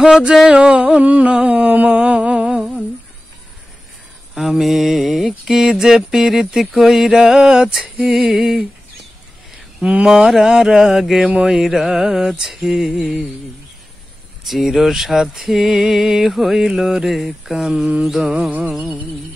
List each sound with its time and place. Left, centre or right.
0.0 s mantra: centre
1.0 s humming: right; by 2.8 s centre
4.4 s mantra: centre
9.8 s a sound: right
10.3 s mantra: centre
14.4 s mantra: centre
17.2 s speech: centre
18.2 s mantra: centre